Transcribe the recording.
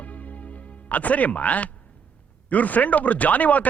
ಅದ್ ಸರಿ ಅಮ್ಮ, ಇವ್ರ ಫ್ರೆಂಡ್ ಒಬ್ರು ಜಾನಿ ವಾಕರ್.